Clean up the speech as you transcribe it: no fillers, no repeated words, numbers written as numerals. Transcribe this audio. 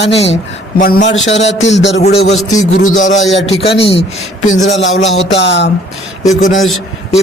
मनमाड शहरातील दरगुडे वस्ती गुरुद्वारा या ठिकाणी पिंजरा लावला होता.